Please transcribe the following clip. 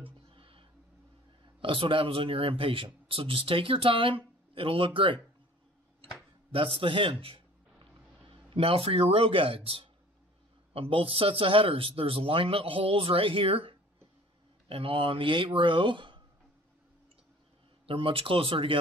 That's what happens when you're impatient. So just take your time. It'll look great. That's the hinge. Now for your row guides. On both sets of headers, there's alignment holes right here. And on the 8 row, they're much closer together.